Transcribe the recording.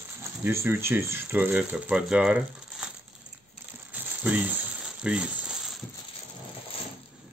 Если учесть, что это подарок, приз.